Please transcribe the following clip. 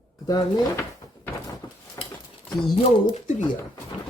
그 다음에 인형 옷들이야.